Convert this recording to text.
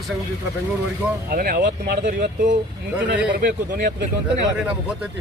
ಸಂಘದಿಂದ ಬೆಂಗಳೂರುವರೆಗೂ. ಅದನ್ನೇ ಅವತ್ತು ಮಾಡಿದವ್ರು ಇವತ್ತು ಮುಂಚೂಣಿಯಲ್ಲಿ ಬರಬೇಕು, ಧ್ವನಿ ಎತ್ತಬೇಕು ಅಂತ. ನೋಡ್ರಿ, ನಮ್ಗೆ ಗೊತ್ತೈತಿ.